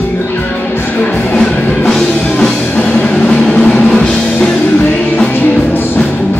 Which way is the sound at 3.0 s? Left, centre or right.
Centre.